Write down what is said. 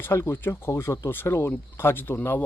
살고 있죠. 거기서 또 새로운 가지도 나와.